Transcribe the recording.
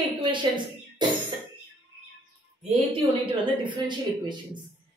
Equations. Eighth unit வந்து differential equations.